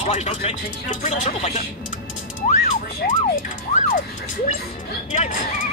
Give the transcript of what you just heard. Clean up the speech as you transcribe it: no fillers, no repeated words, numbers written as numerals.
Draw his nose face. Just three little circles like this. Yikes!